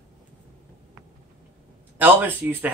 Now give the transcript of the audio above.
Elvis used to